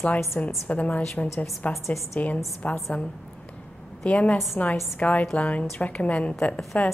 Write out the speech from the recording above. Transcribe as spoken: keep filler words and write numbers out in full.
License for the management of spasticity and spasm. The M S NICE guidelines recommend that the first